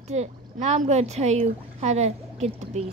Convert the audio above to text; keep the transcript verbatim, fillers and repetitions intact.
Now I'm gonna tell you how to get the beast.